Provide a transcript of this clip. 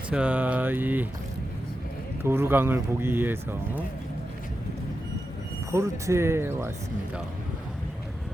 자, 이 도루강을 보기 위해서 포르투에 왔습니다.